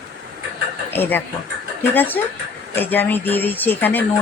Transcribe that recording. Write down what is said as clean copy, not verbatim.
এই দেখো, ঠিক আছে। এই যে আমি দিয়ে দিচ্ছি এখানে নুন।